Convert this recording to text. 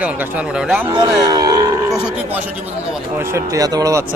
কেমন কাস্টমার মোটামুটি? দাম বলে 64 65 পর্যন্ত বলে। 65, এত বড় বাচ্চা।